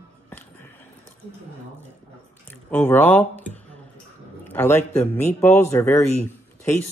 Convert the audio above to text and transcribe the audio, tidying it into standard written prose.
Overall, I like the meatballs. They're very tasty.